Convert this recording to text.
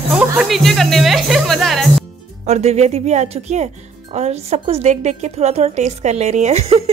ऊपर नीचे करने में मजा आ रहा है। और दिव्या दी भी आ चुकी है और सब कुछ देख देख के थोड़ा थोड़ा टेस्ट कर ले रही हैं।